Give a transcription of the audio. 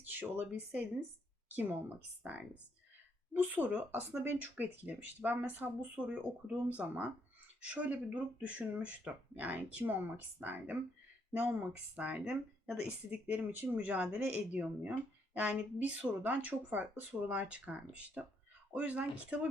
Kişi olabilseydiniz kim olmak isterdiniz? Bu soru aslında beni çok etkilemişti. Ben mesela bu soruyu okuduğum zaman şöyle bir durup düşünmüştüm. Yani kim olmak isterdim? Ne olmak isterdim? Ya da istediklerim için mücadele ediyor muyum? Yani bir sorudan çok farklı sorular çıkarmıştım. O yüzden kitabı